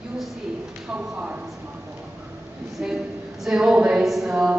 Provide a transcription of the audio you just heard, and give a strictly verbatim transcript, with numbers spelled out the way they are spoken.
You see how hard is my work. They, they always uh,